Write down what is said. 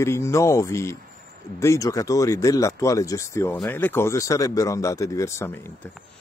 Rinnovi dei giocatori dell'attuale gestione, le cose sarebbero andate diversamente.